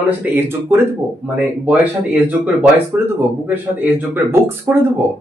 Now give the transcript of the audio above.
সাথে এস যোগ করে দেবো, মানে বয়ের সাথে এস যোগ করে বয়েস করে দেবো, বুকের সাথে এস যোগ করে বুকস করে দেবো?